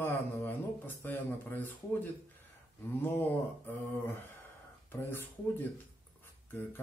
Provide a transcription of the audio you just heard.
Планово, оно постоянно происходит, но происходит в